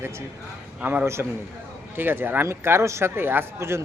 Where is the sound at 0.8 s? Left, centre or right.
Right.